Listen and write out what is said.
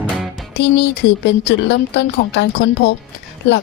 ที่นี่ถือเป็นจุดเริ่มต้นของการค้นพบหลัก